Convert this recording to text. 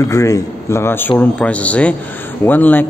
Grey laga showroom price ase 1 lakh.